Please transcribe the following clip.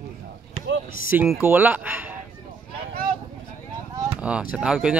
5 wala. Oh, shout out ko niya.